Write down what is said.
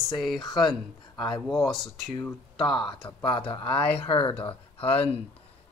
Say when I was to dart, but I heard hen.